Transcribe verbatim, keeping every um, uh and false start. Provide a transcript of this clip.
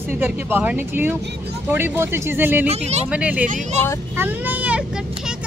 करके बाहर निकली हूँ, थोड़ी बहुत सी चीज़ें लेनी थी वो मैंने ले ली। और हमने ये इकट्ठे।